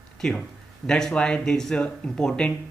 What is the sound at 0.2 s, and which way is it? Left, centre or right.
Speech, centre.